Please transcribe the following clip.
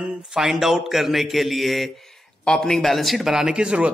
Find out करने के लिए opening balance sheet बनाने की जरूरत।